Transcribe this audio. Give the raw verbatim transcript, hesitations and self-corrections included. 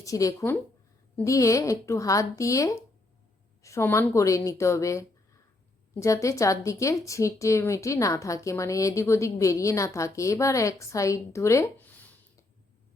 দেখুন, দিয়ে একটু হাত দিয়ে সমান করে নিতে হবে, যাতে চারদিকে ছিটে মিটি না থাকে, মানে এদিক ওদিক বেরিয়ে না থাকে। এবার এক সাইড ধরে।